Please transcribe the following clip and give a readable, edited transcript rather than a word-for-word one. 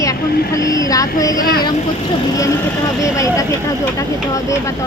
এখন খালি রাত হয়ে গেলে এরম করছো, বিরিয়ানি খেতে হবে বা এটা খেতে হবে ওটা খেতে হবে বা।